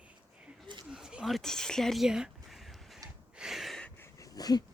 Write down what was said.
Artistler ya.